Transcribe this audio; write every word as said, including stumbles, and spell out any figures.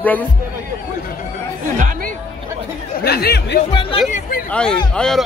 Brother. Not me. That's him. He's sweating like he a preacher. I I gotta.